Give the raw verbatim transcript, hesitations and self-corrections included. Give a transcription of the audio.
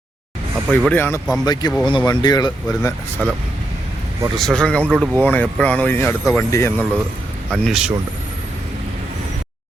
അപ്പോൾ ഇവിടെയാണ് പമ്പയ്ക്ക് പോകുന്ന വണ്ടികൾ വരുന്ന സ്ഥലം. അപ്പോൾ റിസർവേഷൻ കൗണ്ടറോട്ട് പോകണം, എപ്പോഴാണോ ഇനി അടുത്ത വണ്ടി എന്നുള്ളത് അന്വേഷിച്ചുകൊണ്ട്.